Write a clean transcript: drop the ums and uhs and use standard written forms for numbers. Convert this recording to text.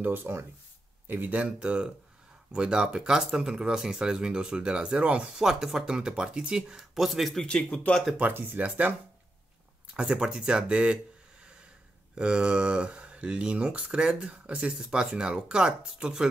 Windows only. Evident, voi da pe custom pentru că vreau să instalez Windows-ul de la zero. Am foarte, foarte multe partiții. Pot să vă explic ce cu toate partițiile astea. Asta e partiția de Linux, cred. Asta este spațiu nealocat, tot felul.